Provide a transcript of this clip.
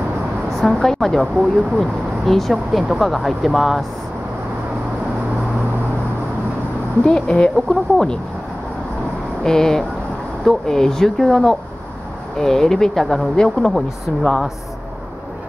3階まではこういう風に飲食店とかが入ってます。で、奥の方に、住居用の、エレベーターがあるので、奥の方に進みます。